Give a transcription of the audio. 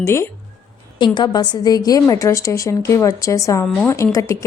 ఇంకా బస్సు దిగి మెట్రో స్టేషన్కి వచ్చేసాము. ఇంకా టికెట్.